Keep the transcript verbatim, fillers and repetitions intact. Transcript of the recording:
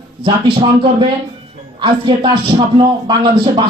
জাতি স্মরণ করবে। আজকে তার স্বপ্ন বাংলাদেশে।